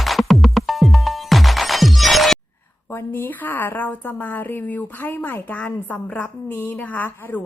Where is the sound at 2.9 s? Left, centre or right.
Left.